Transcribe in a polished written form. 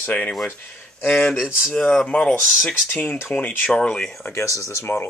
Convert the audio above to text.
Say anyways. And it's model 1620 Charlie, I guess is this model.